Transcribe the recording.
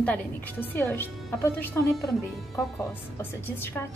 Ta lini kështu si është, apo të shtoni përmbi kokos ose gjithçka.